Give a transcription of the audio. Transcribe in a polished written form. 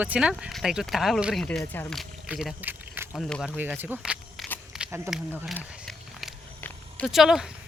করছি না, তাই একটু তাড়াহুড়ো করে হেঁটে যাচ্ছে। আর এই যে দেখো অন্ধকার হয়ে গেছে গো, একদম অন্ধকার হয়ে গেছে। তো চলো।